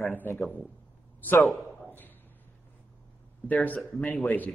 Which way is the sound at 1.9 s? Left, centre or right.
Left.